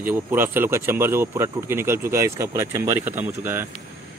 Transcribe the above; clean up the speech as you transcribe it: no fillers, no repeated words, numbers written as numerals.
वो पूरा सेल्फ का चैम्बर जो वो पूरा टूट के निकल चुका है, इसका पूरा चैम्बर ही खत्म हो चुका है।